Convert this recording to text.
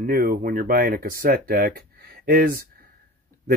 New when you're buying a cassette deck is the